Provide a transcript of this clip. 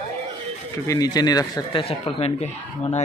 क्योंकि नीचे नहीं रख सकते चप्पल पहन के, मना।